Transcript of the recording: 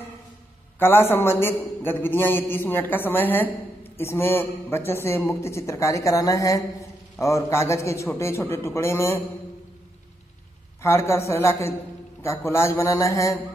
कला संबंधित गतिविधियां, ये 30 मिनट का समय है। इसमें बच्चों से मुक्त चित्रकारी कराना है और कागज के छोटे छोटे टुकड़े में फाड़कर सरलाकृति का कोलाज बनाना है।